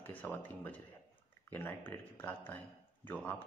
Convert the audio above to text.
के 3:15 बज रहे हैं। यह नाइट प्रेयर की प्रार्थना है जो आप।